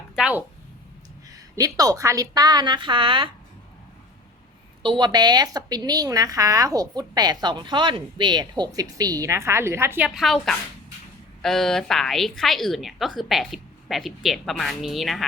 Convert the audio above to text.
เจ้า Ritto Carita นะคะ ตัว bass spinning นะคะ6ฟุต8 2ท่อน weight 64 นะคะ หรือถ้าเทียบเท่ากับ สายค่ายอื่นเนี่ยก็คือ 80 87 ประมาณนี้นะคะ